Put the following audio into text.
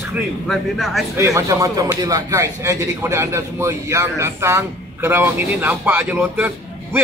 Cream. Ribena ice cream. Macam-macam ada lah guys. Jadi kepada anda semua yang datang ke Rawang ini, nampak aja Lotus.